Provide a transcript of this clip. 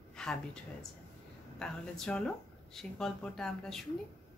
Habit হয়ে যায়। তাহলে চলো সেই গল্পটা আমরা শুনি।